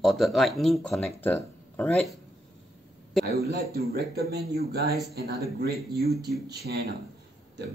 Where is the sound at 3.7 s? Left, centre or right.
Right.